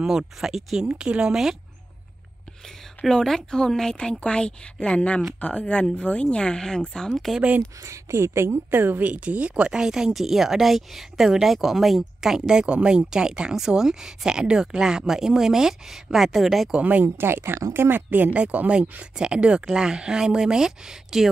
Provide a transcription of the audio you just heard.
1,9 km. Lô đất hôm nay Thanh quay là nằm ở gần với nhà hàng xóm kế bên. Thì tính từ vị trí của tay Thanh chỉ ở đây, từ đây của mình, cạnh đây của mình chạy thẳng xuống sẽ được là 70 m. Và từ đây của mình chạy thẳng cái mặt tiền đây của mình sẽ được là 20 m. Chiều.